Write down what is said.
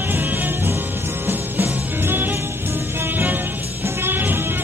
(no speech)